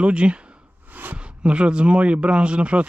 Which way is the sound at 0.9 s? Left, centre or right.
Right.